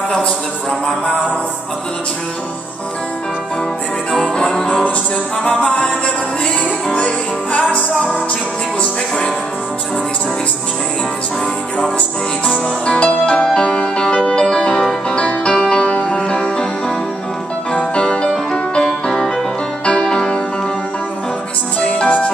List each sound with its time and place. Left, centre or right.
0.7 s music: centre
4.4 s music: centre
5.4 s music: left
6.9 s music: left
12.6 s music: left
17.7 s music: left
21.7 s music: left